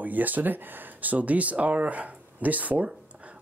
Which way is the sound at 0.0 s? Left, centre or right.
Right.